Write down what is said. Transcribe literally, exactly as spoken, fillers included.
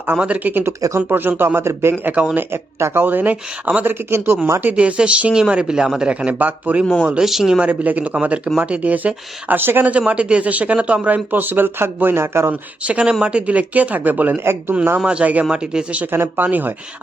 আমাদেরকে কিন্তু এখন পর্যন্ত আমাদের ব্যাংক অ্যাকাউন্টে এক টাকাও দেয় নাই। আমাদেরকে কিন্তু মাটি দিয়েছে শিঙিমারি বিলে, আমাদের এখানে বাগপুরি মঙ্গলদৈ শিঙিমারি বিলে কিন্তু আমাদেরকে মাটি দিয়েছে। আর সেখানে যে মাটি দিয়েছে সেখানে তো আমরা ইম্পসিবল থাকবোই না, কারণ সেখানে মাটি দিলে কে থাকবে বলেন? একদম নামা জায়গায় মাটি দিয়েছে, সেখানে পানি হয়।